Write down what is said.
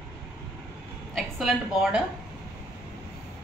Excellent border.